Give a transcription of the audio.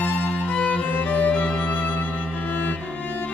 (no speech)